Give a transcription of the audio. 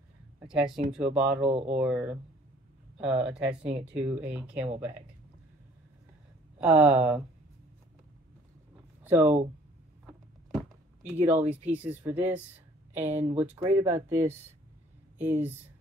attaching to a bottle or attaching it to a Camelbak. So you get all these pieces for this, and what's great about this is